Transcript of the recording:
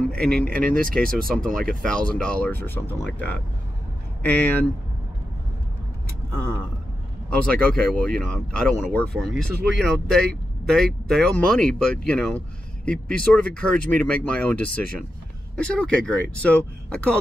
And in this case, it was something like $1,000 or something like that. And I was like, okay, well, you know, I don't want to work for him. He says, well, you know, they owe money, but, you know, he sort of encouraged me to make my own decision. I said, okay, great. So I called.